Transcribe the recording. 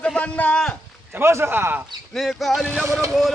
అన్నా నీ కాలు ఎవరు?